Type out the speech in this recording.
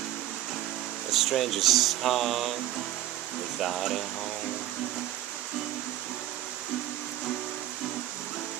A stranger's heart without a home.